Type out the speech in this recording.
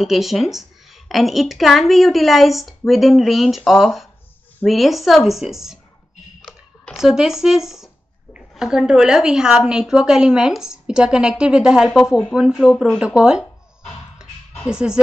Applications, and it can be utilized within range of various services. So this is a controller. We have network elements which are connected with the help of OpenFlow protocol. This is